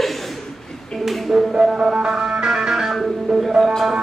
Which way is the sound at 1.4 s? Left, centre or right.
Centre.